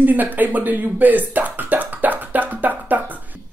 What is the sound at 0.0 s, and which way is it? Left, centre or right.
Throat clearing, right.